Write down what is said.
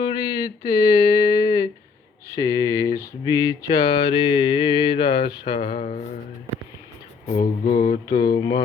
ঝুড়িতে শেষ বিচারের আশায়। ওগো তোমার।